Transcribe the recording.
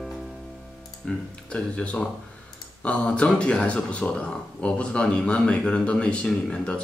这就结束了。整体还是不错的哈。我不知道你们每个人的内心里面的。